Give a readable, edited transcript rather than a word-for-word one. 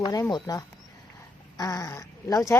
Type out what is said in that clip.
ได้หมดเนาะ เราใช้